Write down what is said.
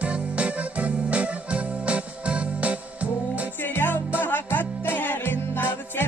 Кучерява Катерина.